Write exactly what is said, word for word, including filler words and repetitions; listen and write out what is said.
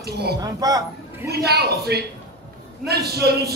To hɔ. Munya awɔfe na nsuo no nso.